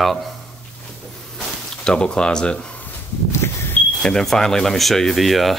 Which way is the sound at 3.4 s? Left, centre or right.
Left.